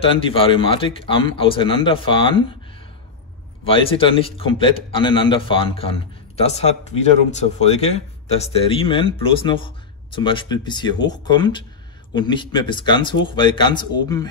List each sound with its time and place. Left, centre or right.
0.0 s a man's voice: centre
3.6 s a man's voice: centre